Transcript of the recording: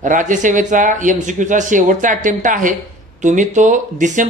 राज्यसेवेचा MCQचा शेवटचा अटेम्प्ट आहे. तुम्ही तो डिसेंबर.